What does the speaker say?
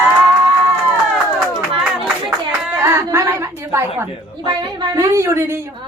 มาไม่แจก อ่ะไม่ไม่ไม่เดี๋ยวใบก่อน มีใบไหมมีใบไหม นี่นี่อยู่นี่นี่อยู่